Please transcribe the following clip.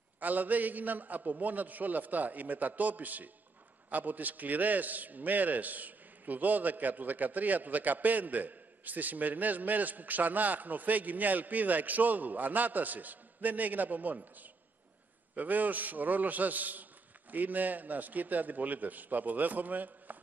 Αλλά δεν έγιναν από μόνα τους όλα αυτά. Η μετατόπιση από τις σκληρές μέρες του 12, του 13, του 15 στις σημερινές μέρες που ξανά αχνοφέγγει μια ελπίδα εξόδου, ανάτασης, δεν έγινε από μόνη της. Βεβαίως, ο ρόλος σας είναι να ασκείτε αντιπολίτευση. Το αποδέχομαι.